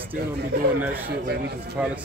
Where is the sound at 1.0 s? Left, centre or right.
Right.